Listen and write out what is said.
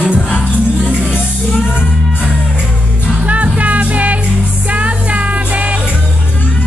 Go, Tommy! Go, Tommy!